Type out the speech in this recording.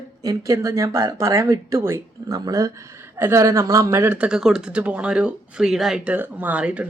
എനിക്കെന്താ ഞാൻ പറയാൻ വിട്ടുപോയി. നമ്മൾ എന്താ പറയുക, നമ്മൾ അമ്മയുടെ അടുത്തൊക്കെ കൊടുത്തിട്ട് പോണ ഒരു ഫ്രീഡമായിട്ട് മാറിയിട്ടുണ്ട്.